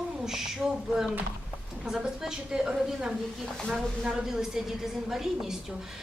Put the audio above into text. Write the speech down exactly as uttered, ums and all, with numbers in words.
Щоб ем, забезпечити родинам, в яких наро- народилися діти з інвалідністю,